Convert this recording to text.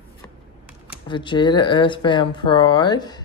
Vegeta Earthbound Pride.